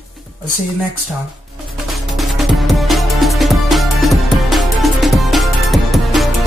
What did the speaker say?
I'll see you next time.